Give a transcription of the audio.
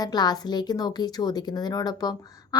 ഗ്ലാസ്സിലേക്ക് നോക്കി ചോദിക്കുന്നതിനോടൊപ്പം.